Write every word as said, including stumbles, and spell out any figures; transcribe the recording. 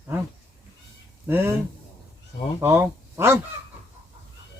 เอา หนึ่ง สอง สองสาม